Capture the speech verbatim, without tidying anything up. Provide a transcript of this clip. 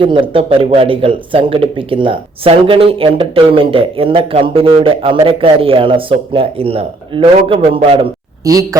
നൃത്ത പരിപാടികൾ സംഘടിപ്പിക്കുന്ന സംഗണി എന്റർടൈൻമെന്റ് എന്ന കമ്പനിയുടെ അമരക്കാരിയാണ് സ്വപ്ന ഇന്ന്. ലോകമെമ്പാടും ഈ.